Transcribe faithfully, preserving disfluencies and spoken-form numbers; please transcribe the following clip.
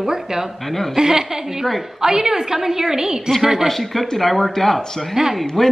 Work though. I know. It's great. It's great. All you do is come in here and eat. It's great. While she cooked it, I worked out. So hey, win.